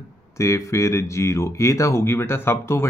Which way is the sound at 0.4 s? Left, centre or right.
Left.